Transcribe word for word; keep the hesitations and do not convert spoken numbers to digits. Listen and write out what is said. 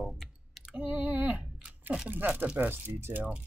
Eh, not the best detail.